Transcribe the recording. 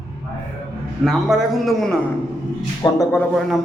Number এখন দেবো না, কন্ট্যাক্ট করার পরে নাম্বার।